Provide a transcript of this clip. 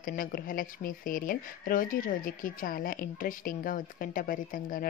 గృహలక్ష్మి serial రోజు రోజుకి చాలా ఇంట్రెస్టింగ్గా, ఉత్కంఠభరితంగా.